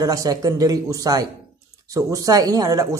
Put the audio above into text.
Adalah secondary oocyte. So oocyte ini adalah.